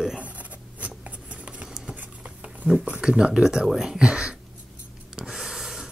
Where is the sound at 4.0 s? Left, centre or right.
Centre.